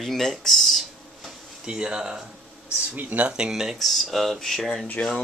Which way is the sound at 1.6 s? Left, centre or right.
Centre.